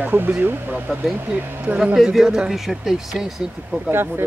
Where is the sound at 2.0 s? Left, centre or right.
Centre.